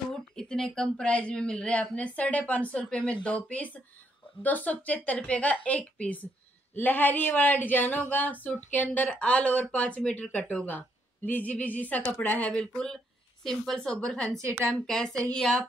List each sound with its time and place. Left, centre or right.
0.1 s speech: centre
12.7 s speech: centre